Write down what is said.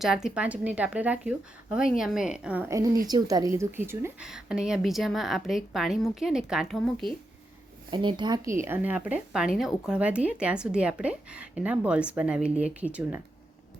4થી 5 minute આપણે રાખ્યું. હવે અહીંયા મેં એને નીચે ઉતારી લીધું ખીચુને અને અહીંયા બીજામાં આપણે એક પાણી મૂકી અને કાંઠો મૂકી એને ઢાંકી અને આપણે પાણીને ઉકળવા દઈએ ત્યાં સુધી આપણે એના બોલ્સ બનાવી લઈએ ખીચુના.